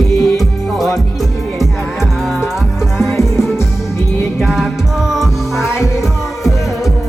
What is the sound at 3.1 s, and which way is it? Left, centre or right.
Music, left.